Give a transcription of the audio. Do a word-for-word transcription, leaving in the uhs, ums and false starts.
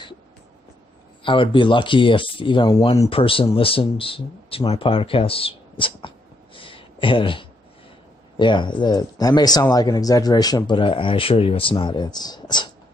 I would be lucky if even one person listened to my podcast. And yeah, that, that may sound like an exaggeration, but I, I assure you it's not. It's,